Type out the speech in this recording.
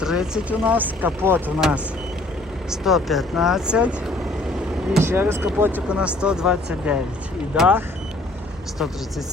30 у нас, капот у нас 115. І ще раз капотик у нас 129. І дах 137.